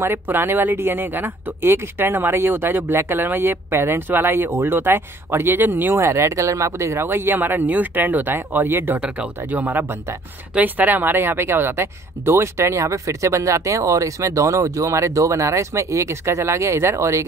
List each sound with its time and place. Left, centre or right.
0.0 s speech: right
1.7 s speech: right
5.9 s speech: right
7.1 s speech: right
9.0 s speech: right
9.5 s speech: right